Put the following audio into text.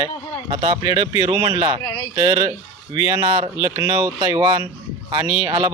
आता आपल्याकडं पेरू म्हणला तर VNR, Lucknow, Taiwan आणि.